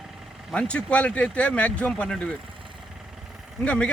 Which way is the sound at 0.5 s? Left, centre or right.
Left.